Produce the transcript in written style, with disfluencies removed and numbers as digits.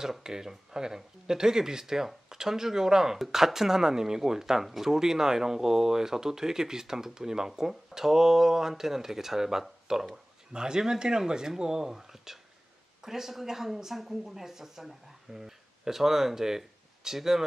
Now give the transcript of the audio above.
자연스럽게 좀 하게 된 거죠. 근데 되게 비슷해요. 천주교랑 같은 하나님이고 일단 교리나 이런 거에서도 되게 비슷한 부분이 많고 저한테는 되게 잘 맞더라고요. 맞으면 되는 거지 뭐. 그렇죠. 그래서 그게 항상 궁금했었어 내가. 저는 이제 지금은.